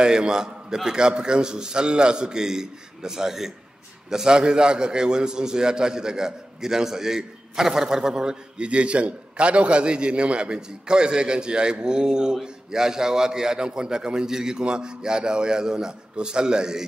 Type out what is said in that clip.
Ma da fika-fikansu sallah suke yi da safe. Da safe za ka kai wani tsuntsu ya tashi daga gidansa ya yi farfar farfar far ya je can, ka ɗauka zai je neman abinci, kawai sai ganci ya yi bu, ya sha waƙa, ya ɗan kwanta kamar jirgi, kuma ya dawo ya zauna. To sallah ya yi.